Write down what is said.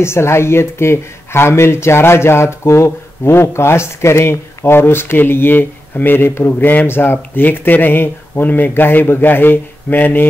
सलाहियत के हामिल चाराजात को वो काश्त करें और उसके लिए मेरे प्रोग्राम्स आप देखते रहें। उनमें गाहे बगाहे मैंने।